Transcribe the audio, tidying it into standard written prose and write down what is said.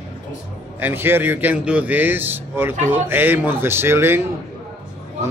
And here you can do this or to aim on the ceiling, on